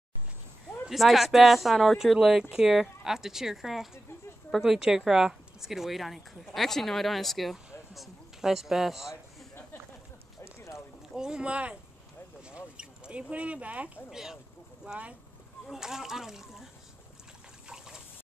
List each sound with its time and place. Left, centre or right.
0.8 s a woman's voice: centre
11.1 s speech: centre
12.4 s a sound: centre
14.1 s speech: centre
14.9 s speech: centre
15.7 s speech: centre
17.6 s water: centre